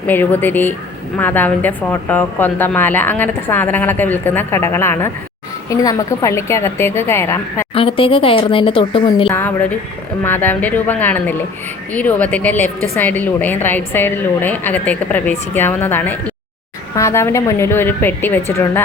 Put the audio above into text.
മെഴുകുതിരി, മാതാവിന്റെ ഫോട്ടോ, കൊന്തമാല, അങ്ങനത്തെ സാധനങ്ങളൊക്കെ വിൽക്കുന്ന കടകളാണ്. ഇനി നമുക്ക് പള്ളിക്കകത്തേക്ക് കയറാം. അകത്തേക്ക് കയറുന്നതിന്റെ തൊട്ട് മുന്നിൽ അവിടെ ഒരു മാതാവിന്റെ രൂപം കാണുന്നില്ലേ? ഈ രൂപത്തിന്റെ ലെഫ്റ്റ് സൈഡിലൂടെയും റൈറ്റ് സൈഡിലൂടെയും അകത്തേക്ക് പ്രവേശിക്കാവുന്നതാണ്. മാതാവിന്റെ മുന്നിൽ ഒരു പെട്ടി വെച്ചിട്ടുണ്ട്.